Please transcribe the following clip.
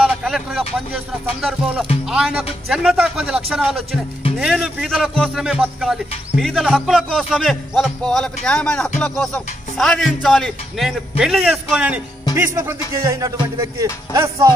కలెక్టర్గా పనిచేస్తున్న సందర్భంలో ఆయనకు జన్మతా కొన్ని లక్షణాలు వచ్చినాయి. నేను బీదల కోసమే బతకాలి, బీదల హక్కుల కోసమే, వాళ్ళకు న్యాయమైన హక్కుల కోసం సాధించాలి, నేను పెళ్లి చేసుకోనని భీష్మ ప్రతిజ్ఞ అయినటువంటి వ్యక్తి ఎస్ఆర్.